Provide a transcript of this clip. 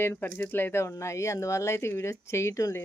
లేని పరిస్థితులు అయితే ఉన్నాయి. అందువల్ల అయితే వీడియోస్ చేయటం లేదు.